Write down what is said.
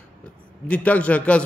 И также оказывается.